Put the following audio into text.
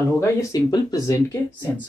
होगा ये simple present के सेंस।